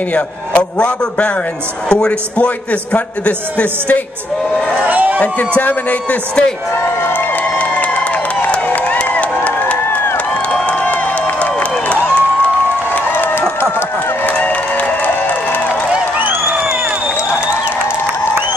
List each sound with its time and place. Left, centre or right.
0.1 s a man's voice: left
4.8 s speech: right
5.6 s a man's voice: left
7.2 s crowd: left
8.5 s a sound: left
9.1 s crowd: left
10.8 s crowd: left
13.3 s a sound: left
14.4 s applause: left
16.2 s crowd: right